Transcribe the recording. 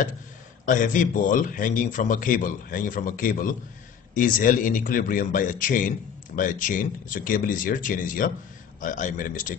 A heavy ball hanging from a cable is held in equilibrium by a chain. So cable is here, chain is here. I made a mistake.